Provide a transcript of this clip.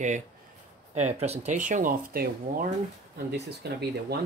Presentation of the Wharn, and this is gonna be the 1